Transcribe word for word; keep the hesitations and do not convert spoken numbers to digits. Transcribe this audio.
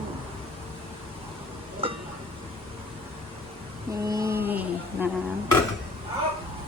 นี่น้ำ